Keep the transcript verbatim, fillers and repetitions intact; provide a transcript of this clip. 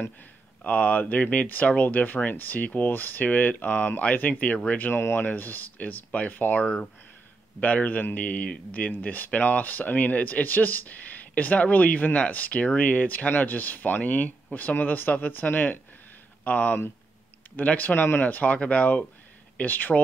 Uh, they made several different sequels to it. Um, I think the original one is is by far better than the, the, the spin-offs. I mean, it's, it's just, it's not really even that scary. It's kinda just funny with some of the stuff that's in it. Um, the next one I'm gonna talk about is Troll.